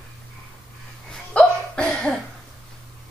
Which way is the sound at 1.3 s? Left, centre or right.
Centre.